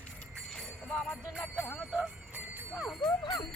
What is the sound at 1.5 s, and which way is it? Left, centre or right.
Music, centre.